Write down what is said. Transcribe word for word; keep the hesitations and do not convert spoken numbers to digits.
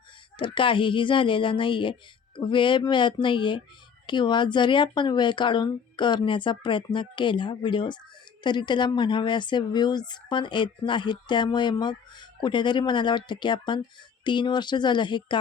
तर काहीही झालेला नाही आहे. वेळ मिळत नाही आहे किंवा जरी आपण वेळ काढून करण्याचा प्रयत्न केला व्हिडिओज तरी त्याला म्हणावे असे व्ह्यूज पण येत नाहीत. त्यामुळे मग कुठेतरी मनाला वाटतं की आपण तीन वर्ष झालं हे काम.